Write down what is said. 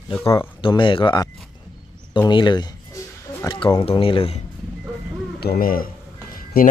แล้วก็ตัวแม่ก็อัด ตรงนี้เลย อัดกองตรงนี้เลย ตัวแม่ นี่นะ